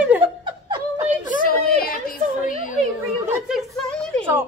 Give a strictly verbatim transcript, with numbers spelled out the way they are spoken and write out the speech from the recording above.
Oh my I'm so happy for you. For you. That's exciting. So.